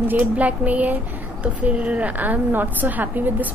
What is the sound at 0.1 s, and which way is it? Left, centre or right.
A woman's voice, right.